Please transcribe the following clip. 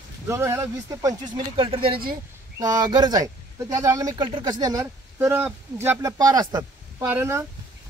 जवळजवळ ह्याला 20 ते 25 मिली कल्टर देण्याची गरज आहे. तर त्या झाडाला मी कल्टर कसं देणार, तर जे आपल्या पार असतात, पाऱ्यानं.